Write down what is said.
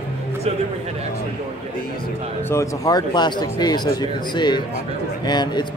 So then we had to actually go and get another tire. So it's a hard plastic piece, as you can see, and it's